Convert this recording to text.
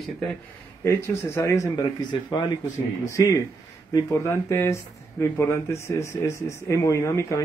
He hecho cesáreas en braquicefálicos inclusive. Lo importante es hemodinámicamente.